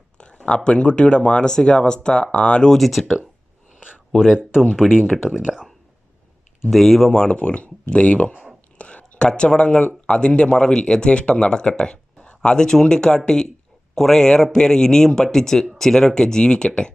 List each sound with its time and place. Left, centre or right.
0.2 s speech: left
2.7 s speech: centre
3.8 s a sound: right
4.4 s speech: centre
5.0 s speech: centre
6.7 s speech: centre
7.2 s speech: left
12.1 s a sound: left
12.4 s speech: centre